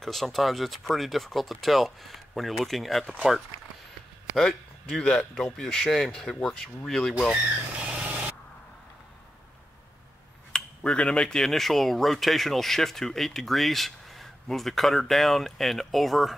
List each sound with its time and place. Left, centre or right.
0.0 s speech: centre
4.4 s speech: centre
7.8 s a sound: right
10.5 s speech: centre